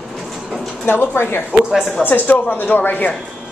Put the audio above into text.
Now look right here. Oh, classic. It says Dover on the door right here.